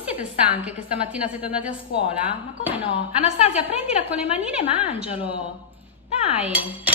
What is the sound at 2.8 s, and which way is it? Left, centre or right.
Speech, centre.